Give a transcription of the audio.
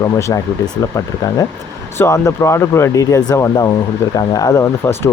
Promotion ஆக்டிவிட்டீஸில் பட்டிருக்காங்க. So அந்த ப்ராடக்டோட டீட்டெயில்ஸை வந்து அவங்க கொடுத்துருக்காங்க. அதை வந்து ஃபஸ்ட்டு.